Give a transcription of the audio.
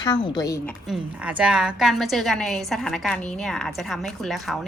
ค่าของตัวเองอ่ะอาจจะการมาเจอกันในสถานการณ์นี้เนี่ยอาจจะทำให้คุณและเขา